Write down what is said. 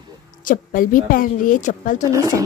चप्पल भी पहन रही है, चप्पल तो नहीं।